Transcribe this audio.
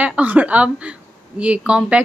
और अब ये कॉम्पैक्ट।